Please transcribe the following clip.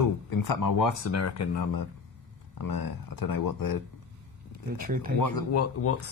In fact, my wife's American. I don't know what the You're a true patriot. What's